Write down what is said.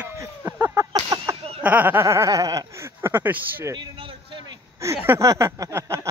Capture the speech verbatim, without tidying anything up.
Oh, shit. Need another Timmy.